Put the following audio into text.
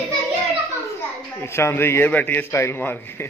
शान ये बैठी है स्टाइल मार के।